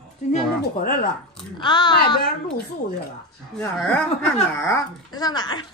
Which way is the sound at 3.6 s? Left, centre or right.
Centre.